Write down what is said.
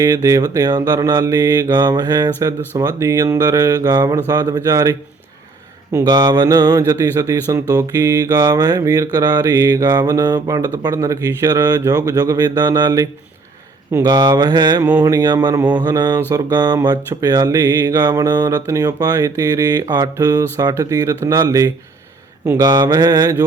دیوتیاں در نالے۔ گاوہ سدھ سمادھی اندر، گاون سادھ وچارے۔ گاون جتی ستی سنتوکھی، گاوہ ویر کرارے۔ گاون پنڈت پڑھن رکھیشر، جگ جگ ویداں نالے۔ گاوہ موہنیاں من موہن، سرگاں مچھ پیالے۔ گاون رتن اپائے تیرے، 8 60 تیرتھ نالے۔ گاوہ۔